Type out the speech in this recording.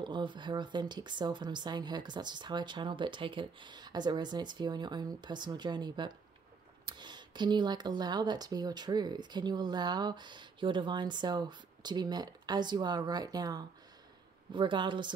Of her authentic self. And I'm saying her because that's just how I channel, but take it as it resonates for you on your own personal journey. But can you like allow that to be your truth? Can you allow your divine self to be met as you are right now, regardless